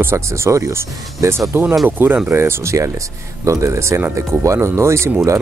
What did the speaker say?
Accesorios desató una locura en redes sociales, donde decenas de cubanos no disimularon.